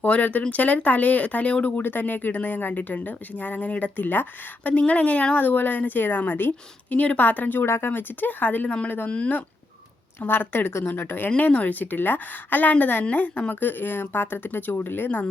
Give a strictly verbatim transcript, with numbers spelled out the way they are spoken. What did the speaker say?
ഓരോരുത്തരും ചിലർ തലേ തലയോട് കൂടി തന്നെയൊക്കെ ഇടുന്നത് ഞാൻ കണ്ടിട്ടുണ്ട്. പക്ഷെ ഞാനങ്ങനെ ഇടത്തില്ല. അപ്പം നിങ്ങളെങ്ങനെയാണോ അതുപോലെ തന്നെ ചെയ്താൽ മതി. ഇനി ഒരു പാത്രം ചൂടാക്കാൻ വെച്ചിട്ട് അതിൽ നമ്മളിതൊന്ന് വറുത്തെടുക്കുന്നുണ്ട് കേട്ടോ. എണ്ണയൊന്നും ഒഴിച്ചിട്ടില്ല, അല്ലാണ്ട് തന്നെ നമുക്ക് പാത്രത്തിന്റെ ചൂടിൽ നന്നായി.